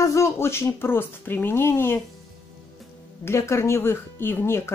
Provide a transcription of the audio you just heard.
Очень прост в применении для корневых и вне.